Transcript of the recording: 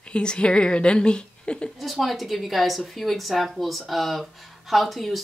He's hairier than me. I just wanted to give you guys a few examples of how to use